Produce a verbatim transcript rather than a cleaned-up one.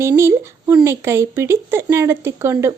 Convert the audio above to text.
ஏனெனில் உன்னை கைப்பிடித்து நடத்தி கொண்டு.